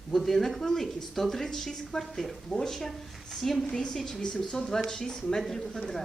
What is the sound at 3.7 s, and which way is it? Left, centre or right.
Speech, centre.